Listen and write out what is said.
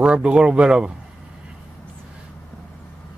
Rubbed a little bit of